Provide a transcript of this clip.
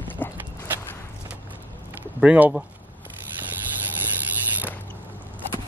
Bring over.